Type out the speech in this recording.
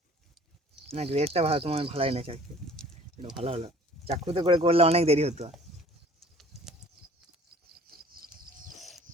না, গ্রেডটা ভালো, তোমার ভালোই না চাকু, এটা ভালো হলো। চাকুতে করে করলে অনেক দেরি হতো।